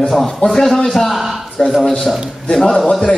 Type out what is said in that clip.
皆様お疲れ様でした。お疲れ様でした。で、まだ終わってない。